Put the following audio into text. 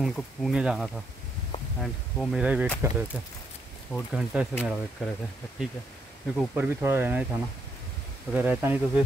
उनको पुणे जाना था एंड वो मेरा ही वेट कर रहे थे, बहुत घंटे से मेरा वेट कर रहे थे। तो ठीक है, मेरे को ऊपर भी थोड़ा रहना ही था ना, अगर रहता नहीं तो फिर।